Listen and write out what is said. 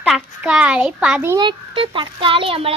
തക്കാളി 18 തക്കാളി നമ്മൾ.